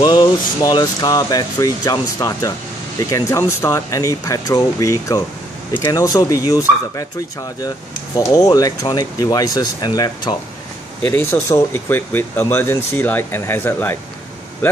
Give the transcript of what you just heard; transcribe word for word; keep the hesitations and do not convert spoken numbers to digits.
World's smallest car battery jump starter. It can jump start any petrol vehicle. It can also be used as a battery charger for all electronic devices and laptop. It is also equipped with emergency light and hazard light.